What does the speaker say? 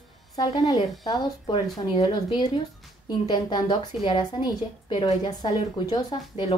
Salgan alertados por el sonido de los vidrios, intentando auxiliar a Saniye, pero ella sale orgullosa de lo